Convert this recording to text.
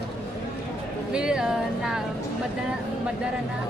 मी मतदारांना.